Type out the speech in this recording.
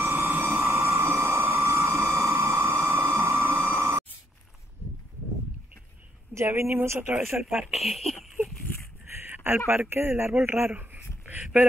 Ya vinimos otra vez al parque. Al parque del árbol raro. Pero